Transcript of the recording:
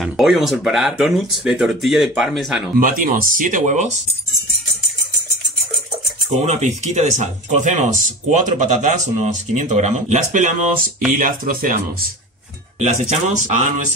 Hoy vamos a preparar donuts de tortilla de parmesano. Batimos 7 huevos con una pizquita de sal. Cocemos 4 patatas, unos 500 gramos. Las pelamos y las troceamos. Las echamos a nuestro